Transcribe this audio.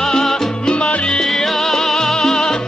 María.